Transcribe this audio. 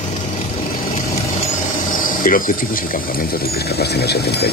El objetivo es el campamento del que es capaz en el 70.